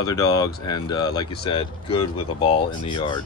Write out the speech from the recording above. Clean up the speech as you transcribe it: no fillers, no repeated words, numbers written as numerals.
Other dogs, and like you said, good with a ball in the yard.